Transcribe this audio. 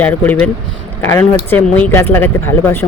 Share করিবেন। কারণ হচ্ছে মুই গাছ লাগাতে ভালোবাসো।